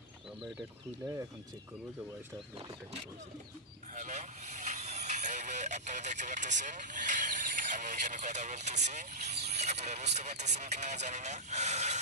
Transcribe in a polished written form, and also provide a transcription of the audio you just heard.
তো আমরা এটা খুলে এখন চেক করবো যে ভয়েসটা আসলে ঠিকঠাক মতো হয়েছে কিনা। হ্যালো, এই যে আপনারা দেখতে পাচ্ছেন আমি এখানে কথা বলতেছি, আপনারা বুঝতে পারতেছেন কিনা জানি না।